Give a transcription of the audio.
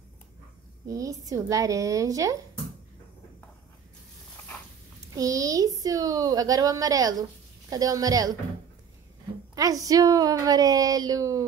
Isso, laranja. Isso! Agora o amarelo. Cadê o amarelo? Achou o amarelo!